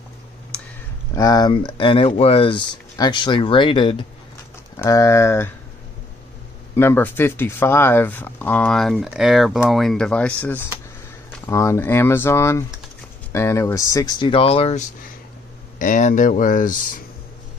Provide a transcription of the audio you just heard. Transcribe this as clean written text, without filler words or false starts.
And it was actually rated number 55 on air blowing devices on Amazon, and it was $60, and it was